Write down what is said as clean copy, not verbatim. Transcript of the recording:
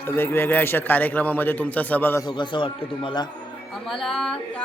वेगवेगळ्या अशा कार्यक्रमामध्ये तुमचा सहभाग असो, कसं वाटतं तुम्हाला? आम्हाला.